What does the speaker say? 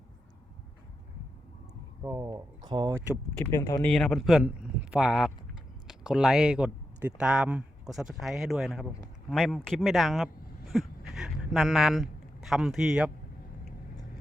ก็ขอจบคลิปเพียงเท่านี้นะเพื่อนๆ ฝาก กดไลค์กดติดตามกด Subscribe ให้ด้วยนะครับผมไม่คลิปไม่ดังครับ นานๆทำทีครับ